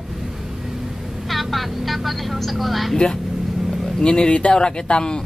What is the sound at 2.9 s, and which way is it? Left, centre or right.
Speech, centre.